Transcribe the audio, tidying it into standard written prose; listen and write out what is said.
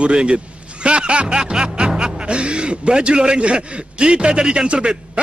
Ringgit. Baju lorengnya kita jadikan serbet.